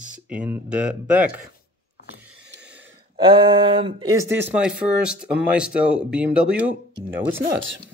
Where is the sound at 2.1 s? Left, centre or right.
Right.